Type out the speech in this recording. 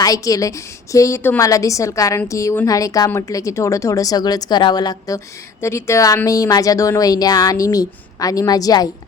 काय केलं हेही तुम्हाला दिसेल, कारण की उन्हाळे काम म्हटलं की थोडं थोडं सगळंच करावं लागतं. तर इथं आम्ही, माझ्या दोन वहिन्या आणि मी आणि माझी आई.